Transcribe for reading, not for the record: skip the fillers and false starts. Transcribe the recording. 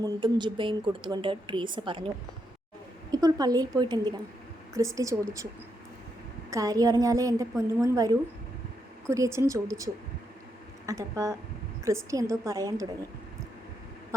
മുണ്ടും ജുബ്ബയും കൊടുത്തുകൊണ്ട് ട്രീസ പറഞ്ഞു. ഇപ്പോൾ പള്ളിയിൽ പോയിട്ടെന്തിനാ? ക്രിസ്റ്റി ചോദിച്ചു. കാര്യം അറിഞ്ഞാലേ എന്റെ പൊന്നുമോൻ വരൂ? കുര്യച്ചൻ ചോദിച്ചു. അതപ്പാ. ക്രിസ്റ്റി എന്തോ പറയാൻ തുടങ്ങി.